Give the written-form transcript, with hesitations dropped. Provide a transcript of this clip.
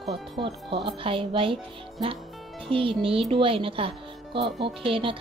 ขอโทษขออภัยไว้ณที่นี้ด้วยนะคะ ก็โอเคนะคะ